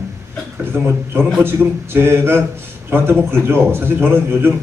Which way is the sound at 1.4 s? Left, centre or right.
Right.